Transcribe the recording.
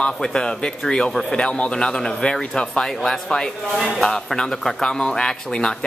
Off with a victory over Fidel Maldonado in a very tough fight. Last fight, Fernando Carcamo actually knocked